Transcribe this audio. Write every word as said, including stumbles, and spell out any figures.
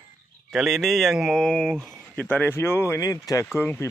Kali ini yang mau kita review ini jagung.